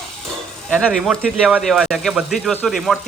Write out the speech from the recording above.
એને રિમોટથી જ લેવા દેવા છે કે બધી જ વસ્તુ રિમોટથી.